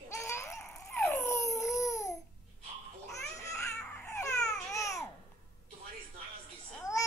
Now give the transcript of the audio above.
हम बोर हो चुके हैं, तुम्हारी इस नाराजगी से।